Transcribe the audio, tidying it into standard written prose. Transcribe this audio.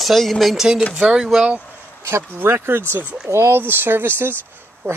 Say he maintained it very well, kept records of all the services.